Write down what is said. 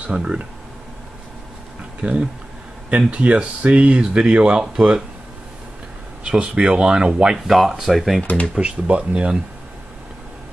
600. Okay. NTSC is video output. It's supposed to be a line of white dots, I think, when you push the button in.